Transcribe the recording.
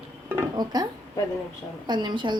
ఒక 10 నిమిషాలు. 10 నిమిషాలు.